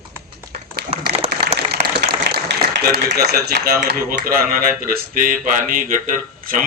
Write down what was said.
इतर विकासाची कामं ही होत राहणार आहेत. रस्ते, पाणी, गटर.